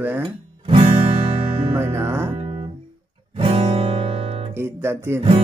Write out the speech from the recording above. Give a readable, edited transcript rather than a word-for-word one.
E minor, 8 13.